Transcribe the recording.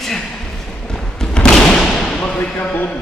Immer Blick am Boden.